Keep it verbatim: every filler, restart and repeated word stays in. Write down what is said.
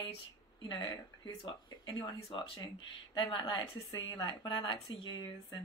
You know, who's what, anyone who's watching, they might like to see like what I like to use and.